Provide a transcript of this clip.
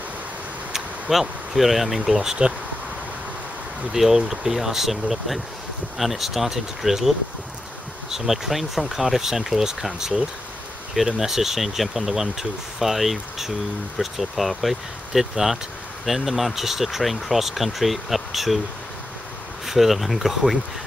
Well, here I am in Gloucester with the old BR symbol up there, and it's starting to drizzle. So my train from Cardiff Central was cancelled. Heard a message saying jump on the 125 to Bristol Parkway. Did that. Then the Manchester train cross country up to further than I'm going.